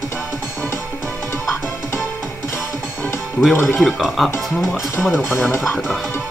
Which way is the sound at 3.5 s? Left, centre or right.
Left.